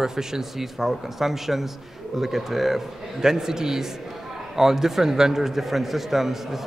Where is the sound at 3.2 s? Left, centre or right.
Centre.